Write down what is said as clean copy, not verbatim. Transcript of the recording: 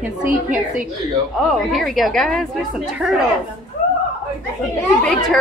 Can't see, can't see. Oh, here we go, guys. Here's some turtles. Some big, big turtles.